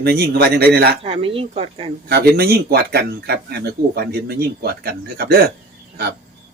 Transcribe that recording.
แม่ยิ่งว่าจังไดนี่ล่ะ ค่ะไม่ยิ่งกอดกัน ครับเห็นแม่ยิ่งกอดกันครับแม่ครู่ฝันเห็นแม่ยิ่งกอดกันนะครับเด้อครับ